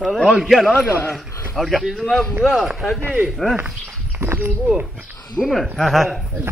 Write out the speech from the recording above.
Al gel abi. Al gel. Bizim ev bura, hadi. He? Bizim bu. Bu mu? He he.